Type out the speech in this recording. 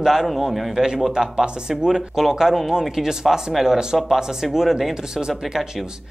Mudar o nome, ao invés de botar pasta segura, colocar um nome que disfarce melhor a sua pasta segura dentro dos seus aplicativos.